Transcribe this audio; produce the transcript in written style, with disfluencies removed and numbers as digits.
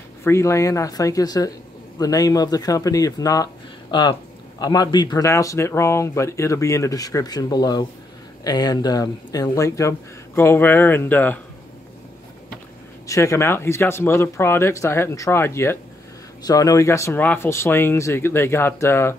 Freelan, I think is it the name of the company. If not, I might be pronouncing it wrong, but it'll be in the description below, and link them. Go over there and check them out. He's got some other products I hadn't tried yet. So I know he got some rifle slings. They got.